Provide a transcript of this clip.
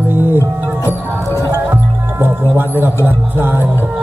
รี บอกรางวัลให้กับหลานชาย